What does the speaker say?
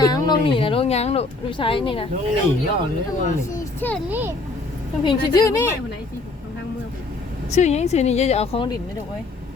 ยังลงนี่นะลงยังลูกลูกชายนี่นะ ลงนี่ล่อเลยลงนี่ ชื่อนี่ น้องพิงชื่อนี่ คนไหนที่ของทางเมือง ชื่อยังชื่อนี่จะเอาของดิ่นไม่ถูกไหม